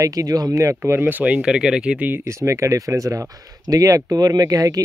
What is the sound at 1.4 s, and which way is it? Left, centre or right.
Speech, centre.